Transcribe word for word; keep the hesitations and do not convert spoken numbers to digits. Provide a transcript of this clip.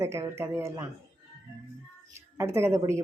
கதையெல்லாம். அடுத்த கதை படிக்க.